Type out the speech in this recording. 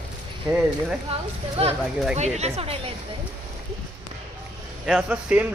हे जे नाही बाकी बाकी येते. सोडायला येतंय. हे असं सेम.